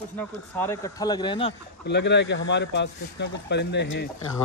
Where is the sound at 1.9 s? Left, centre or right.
Left.